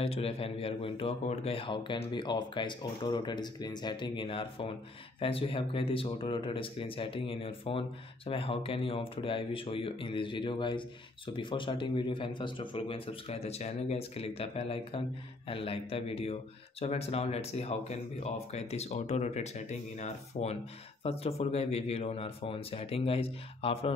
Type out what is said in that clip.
Today friend, we are going to talk about guys how can we off guys auto rotate screen setting in our phone. Friends, you have guys this auto rotate screen setting in your phone, so how can you off today I will show you in this video guys. So before starting video friend, first of all go and subscribe the channel guys, click the bell icon and like the video. So friends, now let's see how can we off guys this auto rotate setting in our phone. First of all guys, we will on our phone setting guys. After